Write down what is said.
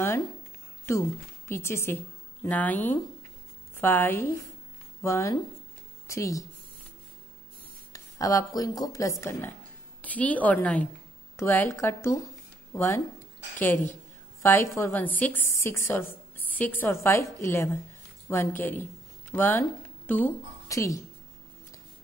1 2, पीछे से 9 5 1 3। अब आपको इनको प्लस करना है। 3 और 9 12 का 2 1 कैरी, 5 और 1 6, 6 और 6 और 5 11, 1 कैरी, 1 2 3।